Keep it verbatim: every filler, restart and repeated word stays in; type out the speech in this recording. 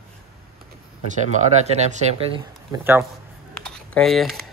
Mình sẽ mở ra cho anh em xem cái bên trong. Cái.